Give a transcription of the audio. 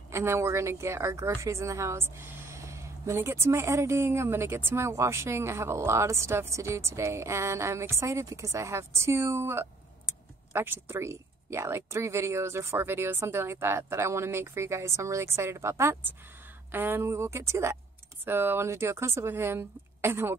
And then we're gonna get our groceries in the house. I'm gonna get to my editing, I'm gonna get to my washing. I have a lot of stuff to do today, and I'm excited because I have two, actually three, yeah, like three videos or four videos, something like that, that I want to make for you guys. So I'm really excited about that, and we will get to that. So I wanted to do a close-up of him, and then we'll